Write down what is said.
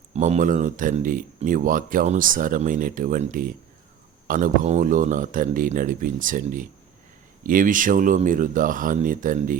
మమ్మలను తండ్రి మీ వాక్యానుసారమైనటువంటి అనుభవంలో నా తండ్రి నడిపించండి. ఏ విషయంలో మీరు దాహాన్ని తండ్రి.